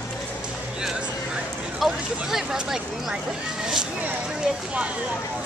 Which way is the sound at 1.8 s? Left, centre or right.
Centre.